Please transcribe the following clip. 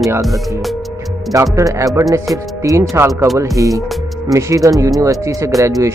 बुनियाद रखी। Doctor Abbott ने सिर्फ 3 साल कबल ही मिशिगन यूनिवर्सिटी से ग्रेजुएशन।